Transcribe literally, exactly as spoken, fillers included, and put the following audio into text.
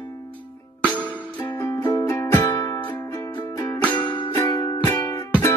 (no speech)